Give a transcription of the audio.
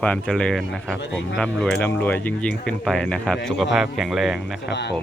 ความเจริญนะครับ ผมร่ำรวยร่ำรวยยิ่งยิ่งขึ้นไปนะครับ สุขภาพแข็งแรงนะครับผม